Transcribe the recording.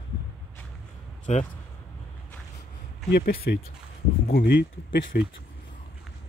Certo? E é perfeito. Bonito, perfeito.